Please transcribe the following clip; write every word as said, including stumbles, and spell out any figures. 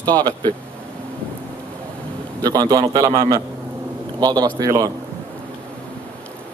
Taavetti, joka on tuonut elämäämme valtavasti iloa.